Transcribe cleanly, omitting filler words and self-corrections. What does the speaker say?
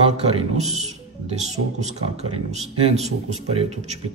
Calcarinus, this sulcus calcarinus and sulcus parieto-occipitalis.